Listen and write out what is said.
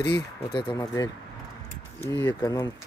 3, вот эта модель, и эконом.